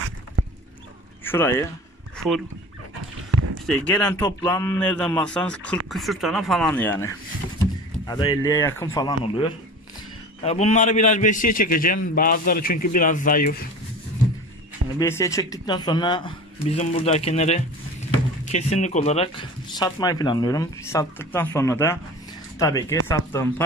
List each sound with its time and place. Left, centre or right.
1.2 s speech: centre
2.1 s dog: centre
3.3 s a sound: right
3.6 s a man's voice: centre
8.1 s a man's voice: centre
15.0 s speech: centre